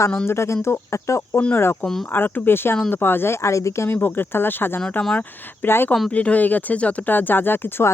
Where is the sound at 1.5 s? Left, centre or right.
Left.